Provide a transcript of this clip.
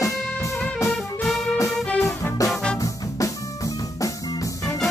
(no speech)